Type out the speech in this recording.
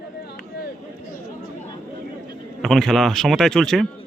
এখন খেলা সমতায় চলছে।